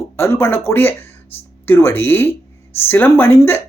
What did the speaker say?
அருள் பண்ணக்கூடிய திருவடி சிலம்பணிந்த.